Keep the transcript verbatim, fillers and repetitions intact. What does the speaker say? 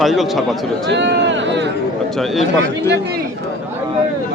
Cycle ছাড় বাছুর হচ্ছে। আচ্ছা, এই বাছুরটি।